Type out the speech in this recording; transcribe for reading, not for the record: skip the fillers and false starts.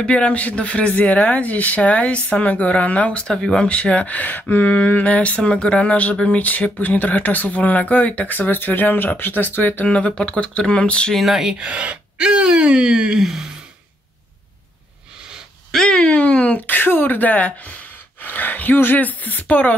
Wybieram się do fryzjera dzisiaj z samego rana. Ustawiłam się z samego rana, żeby mieć później trochę czasu wolnego i tak sobie stwierdziłam, że przetestuję ten nowy podkład, który mam z Sheina i kurde, już jest sporo.